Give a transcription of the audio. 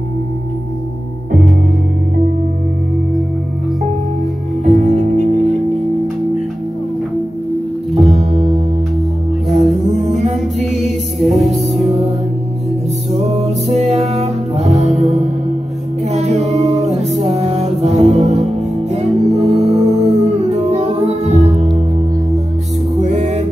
La luna entristeció, el sol se apagó, cayó el Salvador del mundo. Su cuerpo.